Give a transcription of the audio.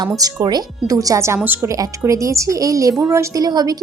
2 চা চামচ করে অ্যাড করে দিয়েছি। এই লেবুর রস দিলে হবে কি,